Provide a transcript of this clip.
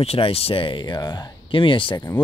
What should I say? Give me a second.